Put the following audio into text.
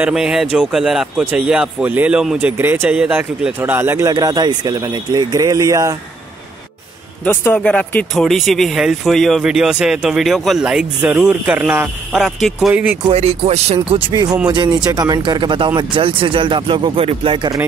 में है, जो कलर आपको चाहिए आप वो ले लो। मुझे ग्रे चाहिए था क्योंकि थोड़ा अलग लग रहा था, इसके लिए मैंने ग्रे लिया। दोस्तों अगर आपकी थोड़ी सी भी हेल्प हुई हो वीडियो से तो वीडियो को लाइक ज़रूर करना, और आपकी कोई भी क्वेरी क्वेश्चन कुछ भी हो मुझे नीचे कमेंट करके बताओ, मैं जल्द से जल्द आप लोगों को रिप्लाई करने।